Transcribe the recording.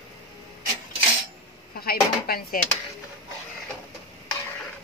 Kakaibang pansit.